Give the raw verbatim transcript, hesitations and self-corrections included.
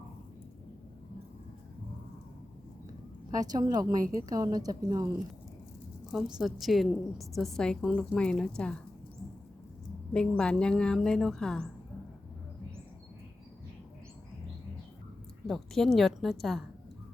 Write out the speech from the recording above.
พาชมดอกไม้คือเก่าเนาะจ้ะพี่น้อง ความสดชื่นสดใสของดอกไม้เนาะจ้ะ เบ่งบานอย่างงามเลยเนาะค่ะ ดอกเทียนหยดเนาะจ้ะ